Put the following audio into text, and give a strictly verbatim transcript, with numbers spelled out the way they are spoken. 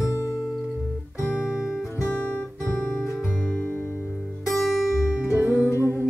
Don't.